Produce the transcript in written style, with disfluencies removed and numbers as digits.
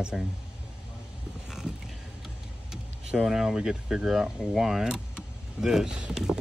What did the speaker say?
Nothing. So now we get to figure out why this.